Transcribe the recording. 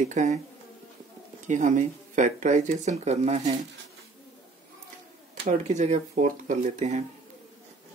लिखा है कि हमें फैक्टराइजेशन करना है, थर्ड की जगह फोर्थ कर लेते हैं।